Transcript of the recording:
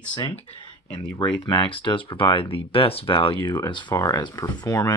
Sink, and the Wraith Max does provide the best value as far as performance.